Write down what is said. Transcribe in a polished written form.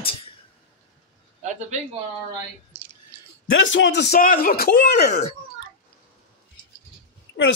That's a big one, all right. This one's the size of a quarter. We're gonna